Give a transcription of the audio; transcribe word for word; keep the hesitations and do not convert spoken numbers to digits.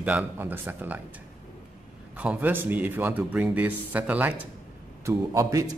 Done on the satellite. Conversely, if you want to bring this satellite to orbit